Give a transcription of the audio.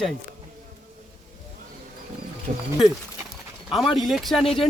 চাই। আমার election agent.